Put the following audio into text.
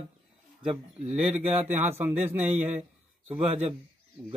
जब लेट गया तो यहाँ संदेश नहीं है। सुबह जब।